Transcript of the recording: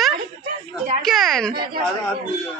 কেন?